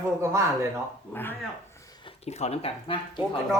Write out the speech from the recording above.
พวกก็มาเลยเนาะ มา กินข้าวนำกันนะ กินข้าว